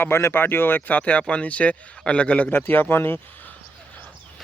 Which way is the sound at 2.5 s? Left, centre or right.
Left.